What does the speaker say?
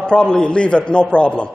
Probably leave it, no problem.